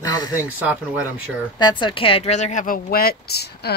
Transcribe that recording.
Now the thing's sopping wet, I'm sure. That's okay. I'd rather have a wet